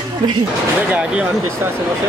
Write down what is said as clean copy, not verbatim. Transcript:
Hindi, gagi yung artista si Jose.